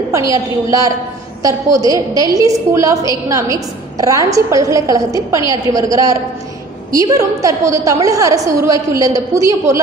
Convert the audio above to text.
பணியாற்றியுள்ளார். தற்போது Delhi school of economics, Ranchi பல்கலைக்கழகத்தில் பணியாற்றி வருகிறார். இவரும் தற்போது தமிழக அரசு உருவாக்கியுள்ள இந்த புதிய பொருளாதார